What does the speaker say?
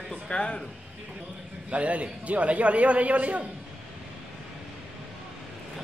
Estos cabros. Dale, dale. Llévala, llévala, llévala, llévala, llévala.